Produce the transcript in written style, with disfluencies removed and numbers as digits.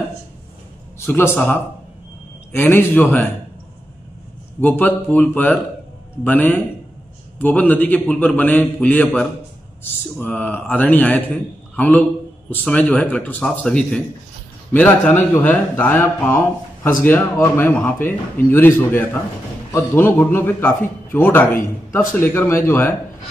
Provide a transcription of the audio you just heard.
शुक्ला साहब, NH जो है गोपद पुल पर बने, गोपद नदी के पुल पर बने पुलिया पर आदरणीय आए थे। हम लोग उस समय जो है कलेक्टर साहब सभी थे। मेरा अचानक जो है दायां पाँव फंस गया और मैं वहाँ पे इंजरीज हो गया था और दोनों घुटनों पे काफ़ी चोट आ गई है। तब से लेकर मैं जो है।